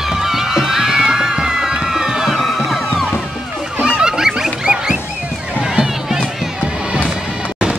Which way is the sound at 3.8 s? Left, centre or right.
Centre.